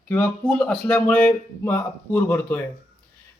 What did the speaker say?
किंवा पूल असल्यामुळे पूर भरतोय.